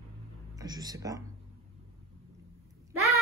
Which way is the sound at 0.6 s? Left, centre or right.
Centre.